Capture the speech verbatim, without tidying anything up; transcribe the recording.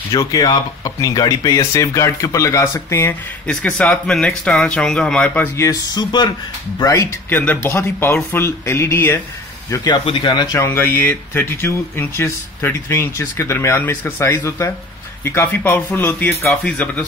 जो कि आप अपनी गाड़ी पे या सेफ गार्ड के ऊपर लगा सकते हैं। इसके साथ मैं नेक्स्ट आना चाहूंगा, हमारे पास ये सुपर ब्राइट के अंदर बहुत ही powerful L E D है जो कि आपको दिखाना चाहूंगा। ये thirty two inches thirty three inches के दरमियान में इसका साइज होता है। ये काफी पावरफुल होती है, काफी जबरदस्त।